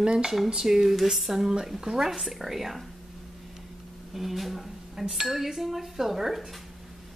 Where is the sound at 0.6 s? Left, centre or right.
Centre.